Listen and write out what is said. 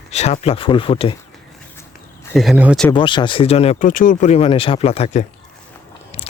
শাপলা ফুল ফুটে। এখানে হচ্ছে বর্ষার সিজনে প্রচুর পরিমাণে শাপলা থাকে।